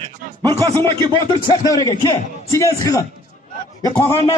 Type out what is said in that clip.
Mirqosim aka Botir chiq davraga, ke, chigasi qilgin. Qolganlar.